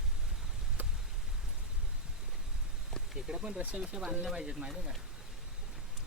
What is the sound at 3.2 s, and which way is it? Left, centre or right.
Speech, centre.